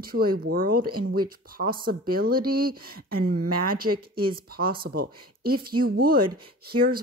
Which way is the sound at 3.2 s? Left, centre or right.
Right.